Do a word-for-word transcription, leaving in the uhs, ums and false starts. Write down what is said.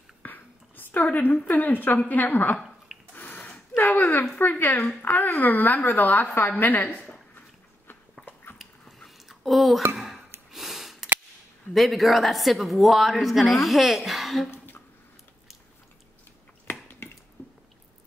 Started and finished on camera. That was a freaking, I don't even remember the last five minutes. Oh, baby girl, that sip of water is gonna Mm-hmm. hit.